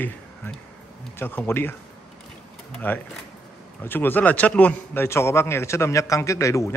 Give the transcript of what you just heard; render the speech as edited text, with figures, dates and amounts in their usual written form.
Đấy, chắc không có đĩa. Đấy. Nói chung là rất là chất luôn. Đây cho các bác nghe cái chất âm nhá, căng kiếc đầy đủ nhá.